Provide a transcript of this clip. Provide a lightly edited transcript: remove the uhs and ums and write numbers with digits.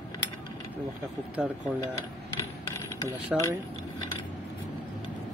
Tenemos que ajustar con la llave.